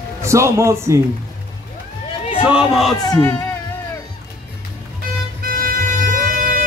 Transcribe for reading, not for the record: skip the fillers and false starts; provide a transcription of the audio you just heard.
Co mocniej? Co mocniej?